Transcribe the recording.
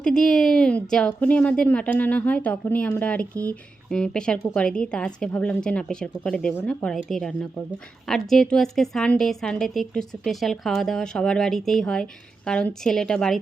দিয়ে যখনই আমাদের মাটন আনা হয় তখনই আমরা আর কি প্রেশার কুকারে দিই। তা আজকে ভাবলাম যে না, প্রেশার কুকারে দেবো না, কড়াইতেই রান্না করব। আর যেহেতু আজকে সানডেতে একটু স্পেশাল খাওয়া দাওয়া সবার বাড়িতেই হয়, কারণ ছেলেটা বাড়ি।